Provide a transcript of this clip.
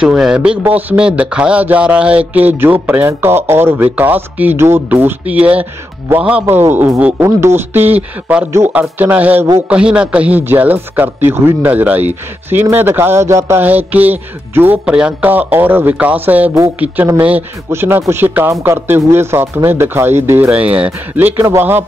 हैं। Big boss में दिखाया जा रहा है कि जो प्रियंका और विकास की जो दोस्ती है, वहां उन दोस्ती पर जो अर्चना है वो कहीं ना कहीं जेलस करती हुई नजर आई। सीन में दिखाया जाता है कि जो प्रियंका और विकास है वो किचन में कुछ ना कुछ काम करते हुए साथ में दिखाई दे रहे हैं, लेकिन वहां।